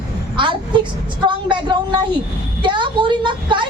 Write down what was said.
आर्थिक strong background नाही, त्या पोरींना काय?